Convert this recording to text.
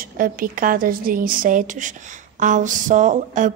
A picadas de insetos, ao sol, a.